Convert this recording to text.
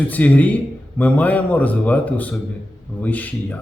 У цій грі ми маємо розвивати у собі вище я.